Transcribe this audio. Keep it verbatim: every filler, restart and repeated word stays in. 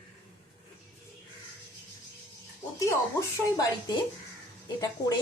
অতি অবশ্যই বাড়িতে এটা করে।